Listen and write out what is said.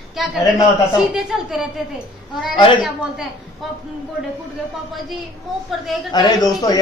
क्या करते थे? सीधे चलते रहते थे और अरे क्या बोलते हैं, गोडे फूट गए पापा जी, मुंह ऊपर देख। अरे दोस्तों।